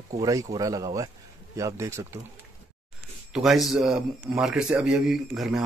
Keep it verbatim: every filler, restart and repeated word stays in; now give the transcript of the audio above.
कोहरा ही कोहरा लगा हुआ है, ये आप देख सकते हो। तो गाइज मार्केट से अभी अभी घर में।